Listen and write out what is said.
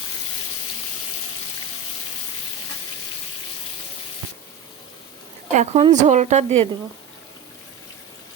এখন ঝোলটা দিয়ে দেব।